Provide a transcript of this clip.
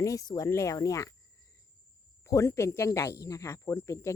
ในสวนแล้วเนี่ย ผลเป็นจังใดนะคะ ผลเป็นจัง